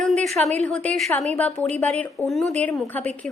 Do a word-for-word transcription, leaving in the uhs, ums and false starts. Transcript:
আনন্দে সামিল হতে স্বামী বা পরিবারের অন্যদের মুখাপেক্ষী।